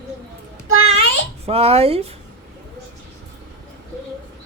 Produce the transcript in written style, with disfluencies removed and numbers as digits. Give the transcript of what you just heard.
5. 5.